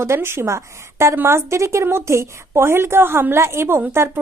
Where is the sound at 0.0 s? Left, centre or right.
Right.